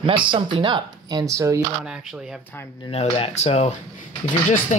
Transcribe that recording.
mess something up. And so you want to actually have time to know that. So if you're just thinking